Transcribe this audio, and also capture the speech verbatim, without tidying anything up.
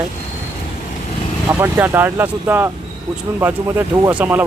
आपण त्या डार्टलासुद्धा उचलून बाजूमध्ये ठेवू असं मला.